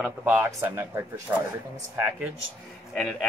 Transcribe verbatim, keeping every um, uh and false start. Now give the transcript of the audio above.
Up the box. I'm not quite for sure how everything is packaged, and it